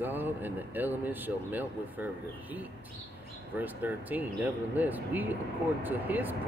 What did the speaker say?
And the elements shall melt with fervent heat. Verse 13, nevertheless, we, according to his